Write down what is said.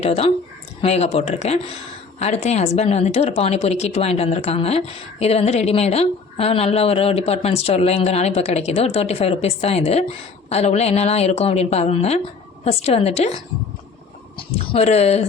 தான் வேக போட்டிருக்கேன். அடுத்து என் ஹஸ்பண்ட் வந்துட்டு ஒரு பானிபூரி கிட் வாங்கிட்டு வந்திருக்காங்க. இது வந்து ரெடிமேடாக நல்ல ஒரு டிபார்ட்மெண்ட் ஸ்டோரில் எங்கேனாலும் இப்போ கிடைக்கிது. ஒரு 35 ருபீஸ் தான் இது. அதில் உள்ள என்னெல்லாம் இருக்கும் அப்படின்னு பாருங்க. ஃபஸ்ட்டு வந்துட்டு ஒரு